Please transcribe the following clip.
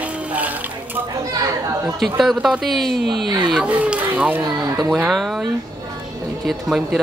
ជីកទៅបន្តទៀតងងទៅមួយហើយជាថ្មីទៀត។